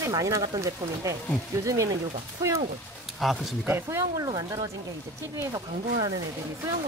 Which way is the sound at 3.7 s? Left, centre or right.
Right.